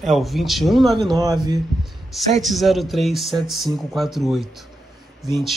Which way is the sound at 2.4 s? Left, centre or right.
Centre.